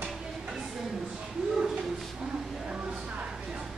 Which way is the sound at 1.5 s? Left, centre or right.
Right.